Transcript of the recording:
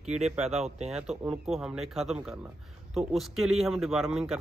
कीड़े पैदा होते हैं तो उनको हमने ख़त्म करना, तो उसके लिए हम डिवार्मिंग करते।